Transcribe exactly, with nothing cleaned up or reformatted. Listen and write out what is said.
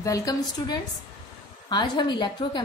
Welcome students, आज हम electrochemistry.